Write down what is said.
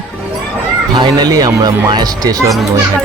Finally আমরা মায়ের station Naihati.